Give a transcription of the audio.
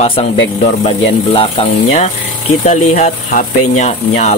Pasang backdoor bagian belakangnya, kita lihat HP-nya nyala.